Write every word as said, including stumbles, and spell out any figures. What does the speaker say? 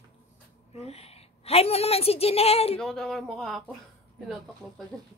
Hmm? Hi mo naman si Janelle. Hindi ko naman mukha ako. Tinotok mo pa dyan.